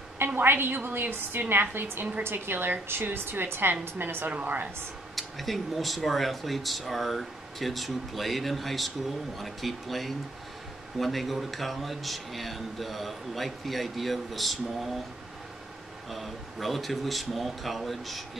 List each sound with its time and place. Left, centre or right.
0.4 s a woman's voice: right
5.1 s a man's voice: centre
16.1 s a man's voice: centre